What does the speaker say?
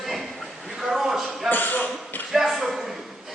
И короче, я все курил.